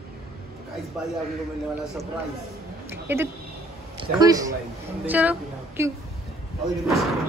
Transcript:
Guys भाई आपको मिलने वाला सरप्राइज। ये तो खुश, चलो क्यों?